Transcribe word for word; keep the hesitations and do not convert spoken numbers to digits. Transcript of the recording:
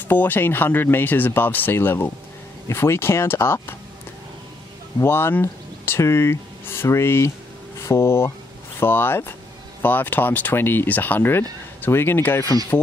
fourteen hundred meters above sea level. If we count up, one, two, three, four, five. five times twenty is a hundred. So we're gonna go from